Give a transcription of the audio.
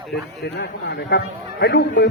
เดินหน้าเข้ามาเลยครับ ให้ลูกมือ